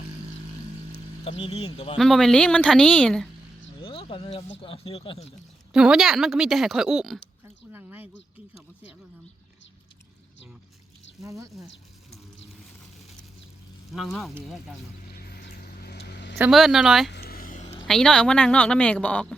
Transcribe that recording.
ก็มีลิงแต่ว่า มันบ่แม่นลิง มันทะนีนะ เออ ปานนั้นมันก็เอาเยอะกัน ถึงว่าย้านมันก็มีแต่ให้ข้อยอุ้ม คันกูนั่งในกูกินข้าวบ่แซ่บเลยครับ มาเบิดเลย นั่งนอกดีแล้วเจ้าเนาะ เสมอเนาะลอย ให้อีน้อยออกมานั่งนอกแล้วแม่ก็บ่ออก